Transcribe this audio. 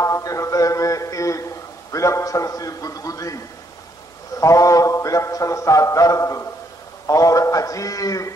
आपके हृदय में एक विलक्षण सी गुदगुदी और विलक्षण सा दर्द और अजीब।